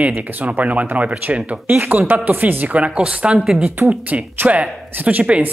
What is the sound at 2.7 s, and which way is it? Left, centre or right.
Speech, right.